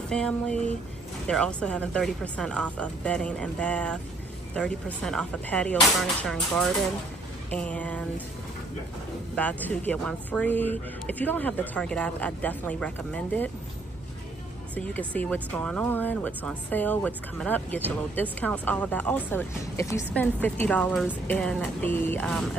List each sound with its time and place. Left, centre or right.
0.1 s speech: centre
9.3 s speech: centre
14.8 s speech: centre